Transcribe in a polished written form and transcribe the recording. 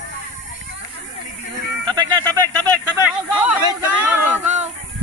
Tapik na, tapik, tapik, tapik. Go, go, go, go, go.